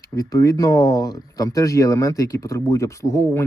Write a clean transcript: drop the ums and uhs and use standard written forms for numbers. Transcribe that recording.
Відповідно, там теж є елементи, які потребують обслуговування.